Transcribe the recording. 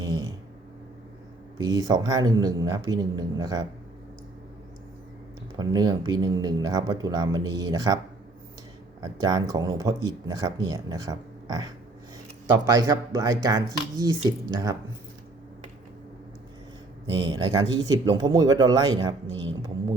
ปี2511นะปี11นะครับ พอเนื่องปี11นะครับวัดจุฬามณีนะครับ อาจารย์ของหลวงพ่ออิฐนะครับเนี่ยนะครับอ่ะ ต่อไปครับรายการที่20นะครับ นี่รายการที่20หลวงพ่อมุ้ยวัดดอนไร่นะครับนี่หลวงพ่อมุ้ย